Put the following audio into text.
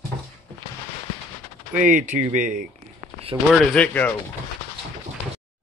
Way too big. So where does it go?